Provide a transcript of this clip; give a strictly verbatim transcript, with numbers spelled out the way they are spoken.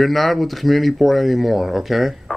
You're not with the community board anymore, okay?